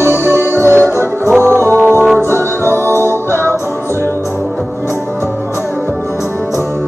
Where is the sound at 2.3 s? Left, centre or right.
Right.